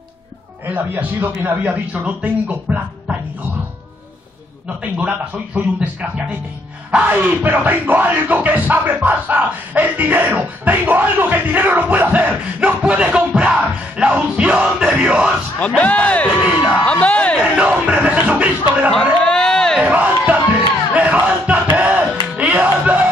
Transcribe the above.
Él había sido quien había dicho: no tengo plata ni oro. No tengo nada, soy un desgraciadete. ¡Ay, pero tengo algo que sobrepasa el dinero! Tengo algo que el dinero no puede hacer, no puede comprar. La unción de Dios está en mi vida. ¡Amén! En el nombre de Jesucristo de Nazaret. ¡Amén! Levántate, levántate y anda.